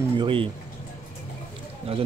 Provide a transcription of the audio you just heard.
Mûrir. Dans un